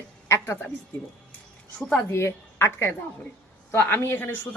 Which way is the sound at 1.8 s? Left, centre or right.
Centre.